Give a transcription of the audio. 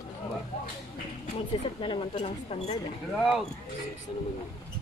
Magsiset na naman to ng standard ah. Get out! Six na naman yun.